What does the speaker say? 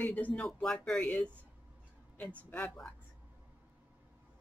Who doesn't know what blackberry is, and some bad wax.